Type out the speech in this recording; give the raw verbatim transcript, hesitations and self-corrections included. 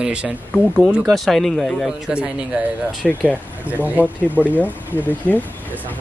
To tone का shining आएगा, to tone का शाइनिंग आएगा। ठीक है, बहुत ही बढ़िया। ये देखिए।